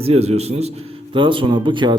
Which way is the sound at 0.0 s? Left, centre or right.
Right.